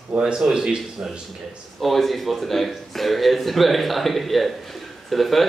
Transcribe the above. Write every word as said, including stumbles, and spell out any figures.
Well, it's always useful to know just in case. Always useful to know. So here's the very kind, yeah. So the first.